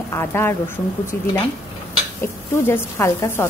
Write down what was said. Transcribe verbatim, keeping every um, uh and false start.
আদা আর রসুন কুচি দিলাম, একটু জাস্ট হালকা।